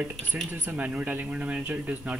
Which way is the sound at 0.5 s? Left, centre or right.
Right.